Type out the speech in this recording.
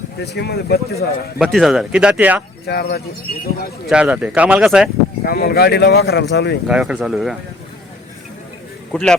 त्याची किंमत 32,000. 32,000. किती जाते या? चार जाती. चार जाते. कामाला कसं आहे? कामाला गाडीला वाखराला चालू आहे. गावाकडे चालू आहे का? कुठल्या?